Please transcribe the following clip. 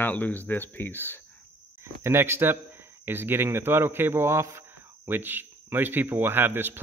Not lose this piece. The next step is getting the throttle cable off, which most people will have this.